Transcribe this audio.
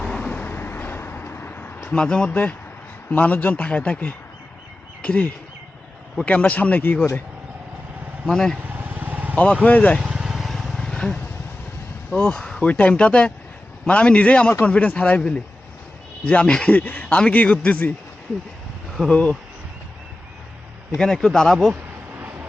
মাঝে মধ্যে মানুষজন তাকায় থাকে, কিরে ও ক্যামেরার সামনে কি করে, মানে অবাক হয়ে যায়। ও ওই টাইমটাতে মানে আমি নিজেই আমার কনফিডেন্স হারাই ফেলি যে আমি আমি কি করতেছি। ও এখানে একটু দাঁড়াবো।